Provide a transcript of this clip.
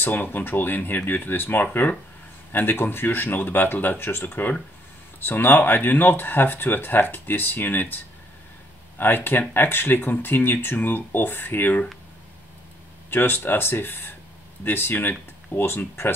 Zone of control in here due to this marker and the confusion of the battle that just occurred. So now I do not have to attack this unit. I can actually continue to move off here just as if this unit wasn't present.